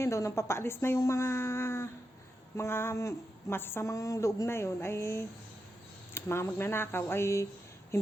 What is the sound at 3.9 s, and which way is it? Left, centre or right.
A woman's voice, left.